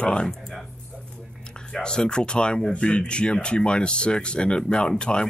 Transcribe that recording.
Time. Central Time will be GMT -6, and at Mountain Time